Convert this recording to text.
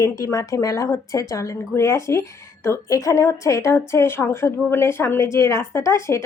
এনটি মাঠে মেলা হচ্ছে, চলেন ঘুরে আসি। তো এখানে হচ্ছে, এটা হচ্ছে সংসদ ভবনের সামনে যে রাস্তাটা, সেটা।